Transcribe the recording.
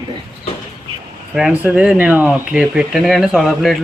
Friends, ఇది నేను పెట్టాను కానీ సోలార్ ప్లేట్లు.